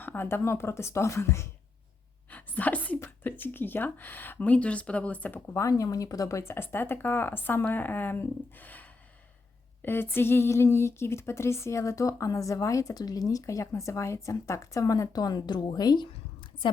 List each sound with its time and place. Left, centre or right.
0.0 s speech: left
2.3 s sneeze: left
3.2 s speech: left
5.5 s speech: left